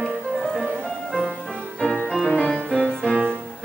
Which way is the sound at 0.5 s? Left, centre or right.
Centre.